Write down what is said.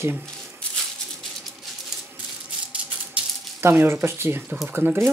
Там я уже почти духовка нагрела.